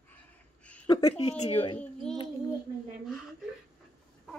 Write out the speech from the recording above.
What are you doing?